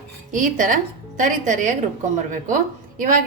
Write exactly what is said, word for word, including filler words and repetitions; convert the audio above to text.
ಈ ಥರ ತರಿ ತರಿಯಾಗಿ ರುಬ್ಕೊಂಬರ್ಬೇಕು. ಇವಾಗ.